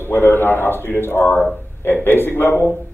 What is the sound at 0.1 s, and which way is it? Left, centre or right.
A man's voice, left.